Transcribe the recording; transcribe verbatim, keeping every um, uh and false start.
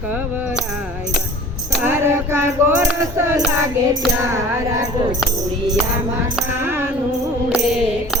કવરાવ્યા. પારકા ગોરસ લાગે પ્યારા, ગોકુળિયામાં કાનુડે.